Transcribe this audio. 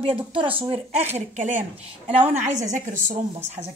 يا دكتورة سهير، آخر الكلام، لو أنا عايزه أذاكر ال thrombus هذاكر.